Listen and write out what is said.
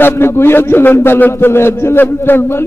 আপনি কইয়াছিলেন বালের তলে ছেলে।